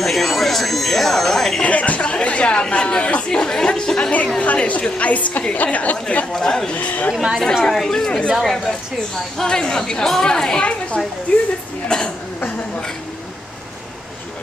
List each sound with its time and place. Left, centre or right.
0.0 s speech: centre
1.6 s speech: left
4.4 s a woman's voice: left
6.3 s a woman's voice: centre
6.7 s a woman's voice: left
7.6 s a woman's voice: centre
8.1 s a woman's voice: centre
8.4 s a woman's voice: centre
12.4 s a woman's voice: left